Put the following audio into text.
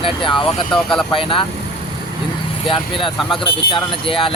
అవకతవకల పైన దానిపైన సమగ్ర విచారణ చేయాలి.